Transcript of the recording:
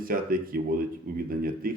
Який вводить у відання тих,